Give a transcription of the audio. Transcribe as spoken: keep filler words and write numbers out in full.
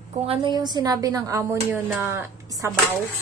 Kung ano yung sinabi ng amo nyo na sabaw.